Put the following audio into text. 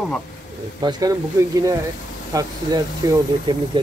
Olmak. Başkanım bugün yine taksiler şey oldu, temizlendi.